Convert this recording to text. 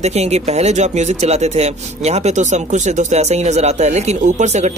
देखेंगे पहले जो आप म्यूजिक चलाते थे यहाँ पे तो सब कुछ दोस्तों ऐसा ही नजर आता है, लेकिन ऊपर से अगर।